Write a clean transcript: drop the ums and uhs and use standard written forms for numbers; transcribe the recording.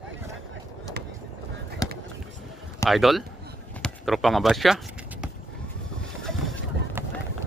Idol, Tropang Abasya.